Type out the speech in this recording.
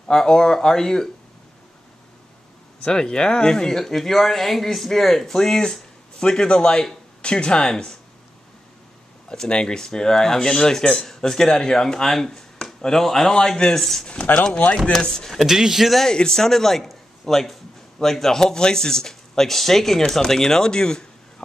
Or are you... Is that a yeah? If you are an angry spirit, please flicker the light 2 times. That's an angry spirit. All right, I'm getting really scared. Let's get out of here. I don't like this. I don't like this. And did you hear that? It sounded like the whole place is like shaking or something. You know? Do you?